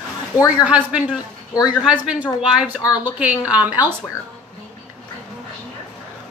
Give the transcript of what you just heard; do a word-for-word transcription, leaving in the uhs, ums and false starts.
Or your husband or your husbands or wives are looking um, elsewhere.